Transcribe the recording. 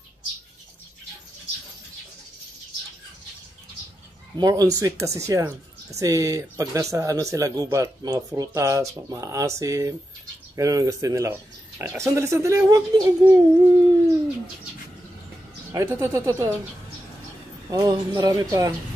More on sweet kasi siya. Kasi pag nasa ano sila gubat, mga frutas, mga maasim, ganun ang gusto nila. Ay, sandali, sandali, huwag mo agawin. Ay, ito, ito, ito, ito. Oh, marami pa.